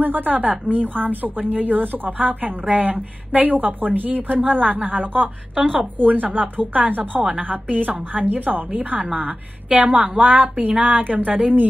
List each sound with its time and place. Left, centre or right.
0.0 s a woman's voice: right